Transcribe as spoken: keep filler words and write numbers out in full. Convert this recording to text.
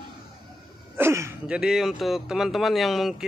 Jadi untuk teman-teman yang mungkin